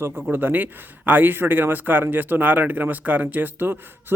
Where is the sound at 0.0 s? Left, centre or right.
Right.